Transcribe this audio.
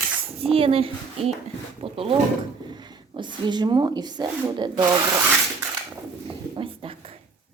Стіни і потолок освіжимо, і все буде добре. Ось так.